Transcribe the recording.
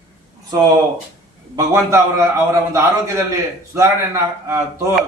So ಭಗವಂತ ಅವರ ಒಂದು ಆರೋಗ್ಯದಲ್ಲಿ ಸುಧಾರಣೆಯನ್ನ.